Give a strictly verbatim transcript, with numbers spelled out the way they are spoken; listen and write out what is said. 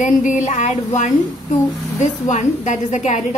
Then we'll add one to this one, that is the carried.